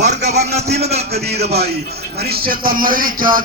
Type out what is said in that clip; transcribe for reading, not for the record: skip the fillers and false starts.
വർഗവർണ്ണ സീമകൾക്കതീതമായി മനുഷ്യത്വം മറവിക്കാതെ.